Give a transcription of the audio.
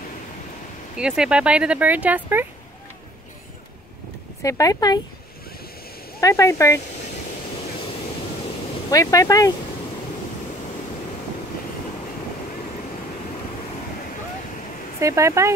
You gonna say bye-bye to the bird, Jasper? Say bye-bye. Bye-bye, bird. Wave bye-bye. Say bye-bye.